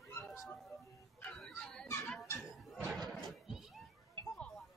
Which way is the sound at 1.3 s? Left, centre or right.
Centre.